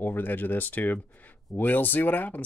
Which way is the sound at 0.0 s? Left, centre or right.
Left.